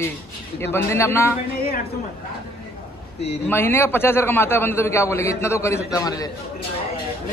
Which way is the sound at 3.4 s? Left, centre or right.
Centre.